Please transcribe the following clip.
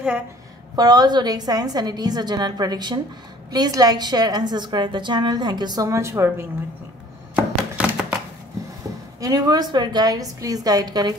है for all zodiac signs and it is a general prediction. Please like, share and subscribe the channel. Thank you so much for being with me. Universe, spirit guides, please guide करें।